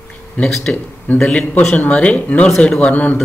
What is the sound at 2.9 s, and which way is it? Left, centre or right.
Speech, left.